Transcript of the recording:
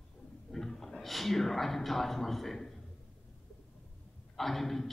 Like, here, I could die for my faith. I could be